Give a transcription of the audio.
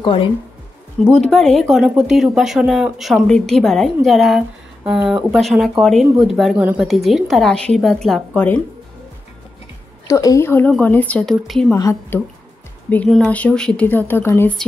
করেন। বুধবারে গণপতির উপাসনা সমৃদ্ধি বাড়ায়। যারা উপাসনা করেন বুধবার গণপতিজির, তারা আশীর্বাদ লাভ করেন। তো এই হলো গণেশ চতুর্থীর মাহাত্ম্য। বিঘ্ননাশক সিদ্ধিদাতা গণেশজি।